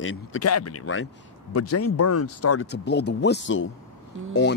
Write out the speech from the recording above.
In the cabinet, right? But Jane Byrne started to blow the whistle on